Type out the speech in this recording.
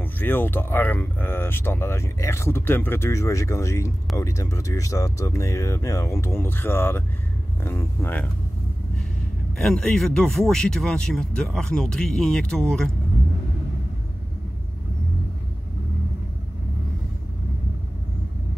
Veel te arm standaard. Hij is nu echt goed op temperatuur, zoals je kan zien. Oh, die temperatuur staat op 9, ja, rond de 100 graden. En nou ja. En even de voorsituatie met de 803 injectoren.